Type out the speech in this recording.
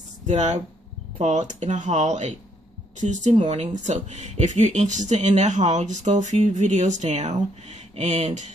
that I bought in a haul at Tuesday morning. So if you're interested in that haul, just go a few videos down and